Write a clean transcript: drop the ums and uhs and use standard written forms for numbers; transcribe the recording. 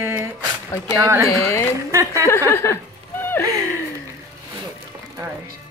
Ay, qué bien. A ver.